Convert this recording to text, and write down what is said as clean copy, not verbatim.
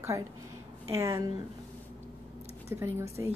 Card. And depending on say.